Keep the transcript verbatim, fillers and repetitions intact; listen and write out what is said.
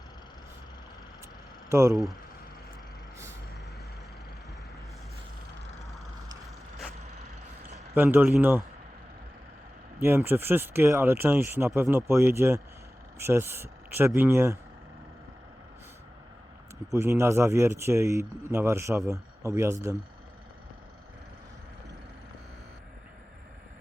Toru. Pendolino. Nie wiem, czy wszystkie, ale część na pewno pojedzie przez Trzebinię i później na Zawiercie i na Warszawę objazdem.